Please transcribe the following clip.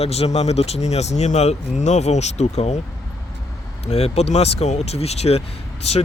Także mamy do czynienia z niemal nową sztuką. Pod maską oczywiście 3.